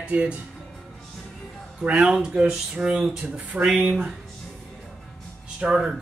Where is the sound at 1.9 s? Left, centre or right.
Centre.